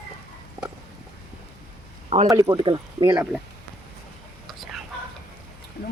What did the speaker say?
அவ்வளோ போட்டுக்கலாம் மேலாப்பில்.